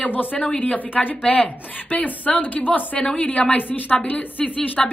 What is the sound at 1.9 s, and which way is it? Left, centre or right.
A woman's voice, left.